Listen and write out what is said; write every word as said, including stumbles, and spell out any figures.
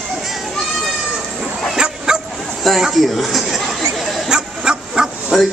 Thank you. But